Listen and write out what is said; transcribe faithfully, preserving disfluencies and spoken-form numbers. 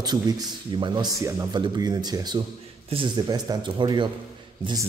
Two weeks, you might not see an available unit here. So this is the best time to hurry up. This is